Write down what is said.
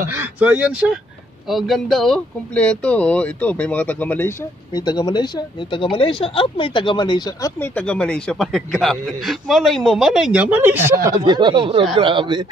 So, ayan siya. Oh, ganda oh, kompleto oh. Ito, may mga taga Malaysia, may taga Malaysia, may taga Malaysia, at may taga Malaysia, at may taga Malaysia pa rin. Grabe. Yes. Malay mo, malay niya, Malaysia. Di ba, bro? Grabe.